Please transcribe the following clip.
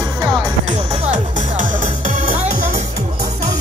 Специально.